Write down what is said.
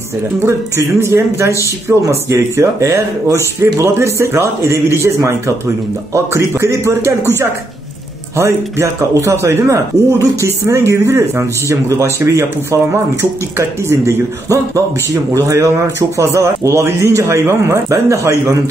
Sizlere. Şimdi burada çözümümüz gereken bir tane şifre olması gerekiyor. Eğer o şifreyi bulabilirsek rahat edebileceğiz Minecraft oyununda. Aa, Creeper. Creeper gel kucak. Hayır, bir dakika, o taraftaydı değil mi? Oo dur, kestirmeden girebiliriz. Yani bir şey diyeceğim, burada başka bir yapı falan var mı? Çok dikkatli izleyin gibi. Lan lan bir şey diyeceğim, orada hayvanlar çok fazla var. Olabildiğince hayvan var. Ben de hayvanım.